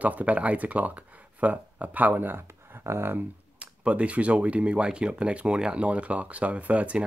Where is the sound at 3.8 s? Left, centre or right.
Right.